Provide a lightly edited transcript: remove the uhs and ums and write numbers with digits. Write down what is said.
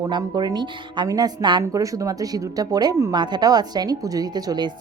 প্রণাম করে নিই। আমি না স্নান করে শুধুমাত্র সিঁদুরটা পরে মাথাটাও আঁচড়াইনি, পুজো দিতে চলে এসেছি।